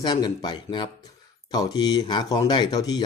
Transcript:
ซมกันไปนะครับ เท่าที่หาของได้เท่าที่